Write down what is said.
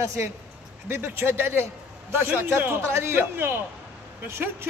ياسين حبيبك تشهد عليه داشا تشهد contre عليا. ما شهدتش.